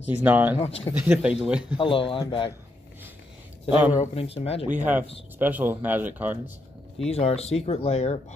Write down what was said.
He's not. He fades away. Hello, I'm back. Today we're opening some magic cards. We have special magic cards. These are Secret Lair.